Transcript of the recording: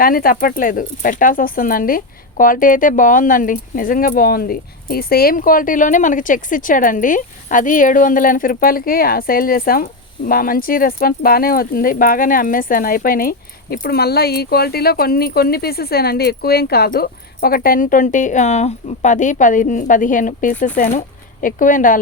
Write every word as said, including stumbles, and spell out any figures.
కానీ తప్పట్లేదు, పెట్టాల్సి వస్తుందండి. క్వాలిటీ అయితే బాగుందండి, నిజంగా బాగుంది. ఈ సేమ్ క్వాలిటీలోనే మనకి చెక్స్ ఇచ్చాడండి. అది ఏడు వందల ఎనభై రూపాయలకి సేల్ చేసాం. బా మంచి రెస్పాన్స్ బాగానే అవుతుంది, బాగానే అమ్మేసాను, అయిపోయినాయి. ఇప్పుడు మళ్ళీ ఈ క్వాలిటీలో కొన్ని కొన్ని పీసెస్ ఏనండి, ఎక్కువేం కాదు. ఒక టెన్ ట్వంటీ పది పది పదిహేను పీసెస్ ఏను, ఎక్కువేం రాలేదు.